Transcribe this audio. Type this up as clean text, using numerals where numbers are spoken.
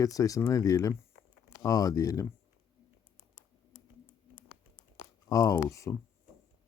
Sayısını ne diyelim? A diyelim. A olsun.